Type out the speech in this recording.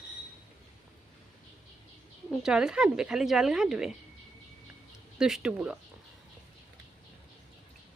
জল ঘাঁটবে, খালি জল ঘাঁটবে, দুষ্টু বুড়ো।